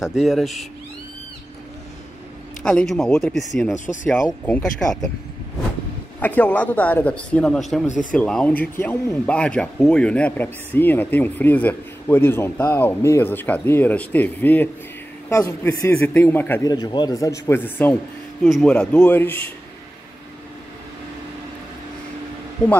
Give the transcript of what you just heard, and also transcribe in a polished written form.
Cadeiras, além de uma outra piscina social com cascata. Aqui ao lado da área da piscina nós temos esse lounge, que é um bar de apoio, né, para a piscina. Tem um freezer horizontal, mesas, cadeiras, TV. Caso precise, tem uma cadeira de rodas à disposição dos moradores. Uma